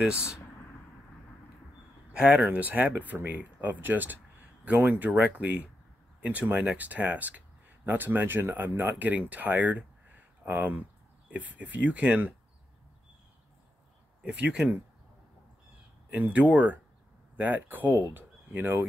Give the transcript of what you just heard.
This pattern, this habit for me of just going directly into my next task. Not to mention, I'm not getting tired. If you can endure that cold, you know,